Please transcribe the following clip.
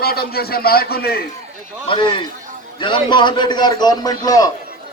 పోరాటం చేసే నాయకుల్ని మరి జగన్మోహన్ రెడ్డి గారి గవర్నమెంట్ లో.